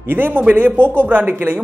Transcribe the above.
இதே மொபைலையே Poco brand கீழையும்.